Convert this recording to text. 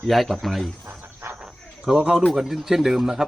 ย้ายกลับมาอีก เขาก็เข้าดูกันเช่นเดิมนะครับ